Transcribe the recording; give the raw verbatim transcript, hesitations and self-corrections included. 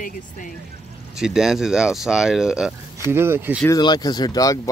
Biggest thing. She dances outside. Uh, uh, she doesn't, cause she doesn't like, cause her dog.